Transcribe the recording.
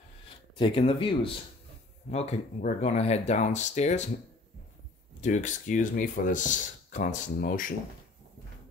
Taking the views. Okay, we're gonna head downstairs. Do excuse me for this constant motion.